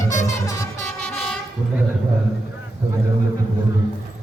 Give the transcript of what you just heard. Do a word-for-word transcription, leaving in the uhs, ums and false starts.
ఉన్నత అధికారులు.